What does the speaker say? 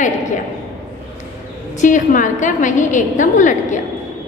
बैठ गया। चीख मारकर वहीं एकदम उलट गया।